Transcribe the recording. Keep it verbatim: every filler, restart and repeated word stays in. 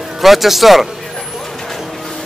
Gloucester.